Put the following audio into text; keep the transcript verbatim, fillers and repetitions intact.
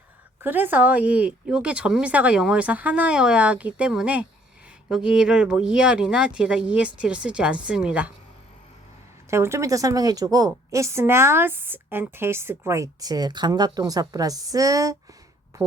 그래서 이 요게 접미사가 영어에서 하나여야 하기 때문에 여기를 뭐 이알이나 뒤에다 이에스티를 쓰지 않습니다. 자, 이건 좀 이따 설명해주고. It smells and tastes great. 감각동사 플러스.